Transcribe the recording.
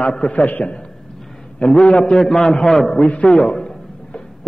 Our profession. And we up there at Mount Horeb, we feel.